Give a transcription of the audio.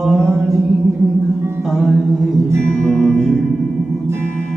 Darling, I love you.